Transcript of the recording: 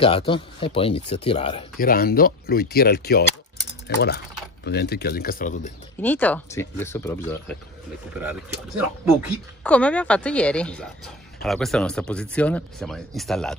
E poi inizia a tirare. Tirando, lui tira il chiodo e voilà, praticamente il chiodo incastrato dentro. Finito? Sì, adesso però bisogna, ecco, recuperare il chiodo. Se no, buchi. Come abbiamo fatto ieri. Esatto. Allora, questa è la nostra posizione, siamo installati.